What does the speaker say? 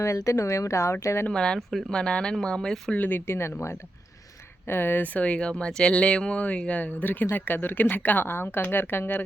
వెళ్తే నువ్వేం రావట్లేదని మా నాన్నని మా అమ్మాయి ఫుల్ తిట్టింది అనమాట. సో ఇక మా చెల్లేమో ఇక దొరికిందక్క దొరికిందక్క, ఆమె కంగారు కంగారు.